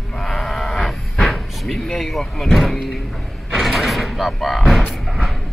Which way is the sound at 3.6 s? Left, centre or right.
Centre.